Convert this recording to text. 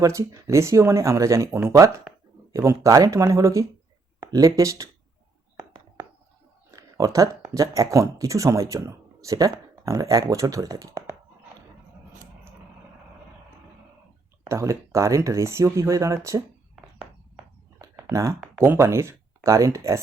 পারছি? রেশিও মানে আমরা জানি অনুপাত, এবং কারেন্ট মানে হলো কি? লেটেস্ট, অর্থাৎ যা এখন কিছু সময়ের জন্য, সেটা আমরা এক বছর ধরে থাকি। তাহলে কারেন্ট রেশিও কি হয়ে দাঁড়াচ্ছে না, কোম্পানির কারেন্ট।